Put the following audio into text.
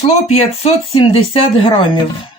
570 грамів.